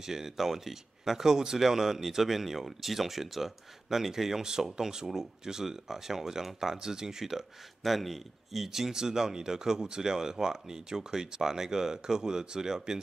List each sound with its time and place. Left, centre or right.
0.0 s speech: centre
7.8 s speech: centre